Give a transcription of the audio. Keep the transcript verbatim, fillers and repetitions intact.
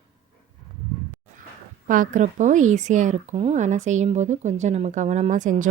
பார்க்குறப்போ ஈஸியாக இருக்கும், ஆனால் செய்யும்போது கொஞ்சம் நம்ம கவனமாக செஞ்சோம்.